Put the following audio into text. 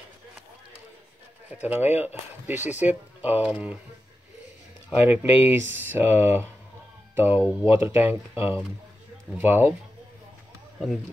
Ito na ngayon. This is it. I replace the water tank valve.